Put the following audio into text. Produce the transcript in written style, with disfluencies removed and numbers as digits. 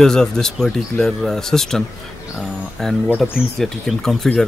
Of this particular system and what are things that you can configure.